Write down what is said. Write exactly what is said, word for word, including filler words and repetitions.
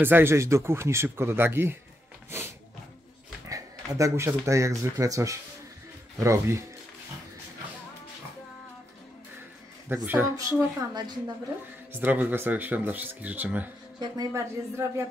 Zajrzeć do kuchni szybko do Dagi. A Dagusia tutaj jak zwykle coś robi. Dagusia. Zostałam przyłapana. Dzień dobry. Zdrowych, wesołych świąt dla wszystkich życzymy. Jak najbardziej zdrowia.